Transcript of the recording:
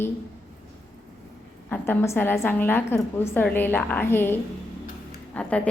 आता मसाला चांगला खरपूस तळलेला आहे. आता.